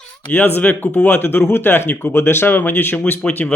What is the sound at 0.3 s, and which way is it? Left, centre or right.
Speech, left.